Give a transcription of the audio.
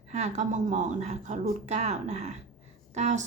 5 ก็มองๆนะคะเขารูด 9 นะคะ 9